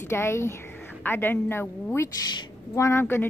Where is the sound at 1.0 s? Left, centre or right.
Left.